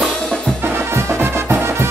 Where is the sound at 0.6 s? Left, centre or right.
Right.